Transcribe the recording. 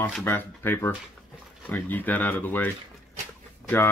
Monsterbass paper. I'm gonna yeet that out of the way. Got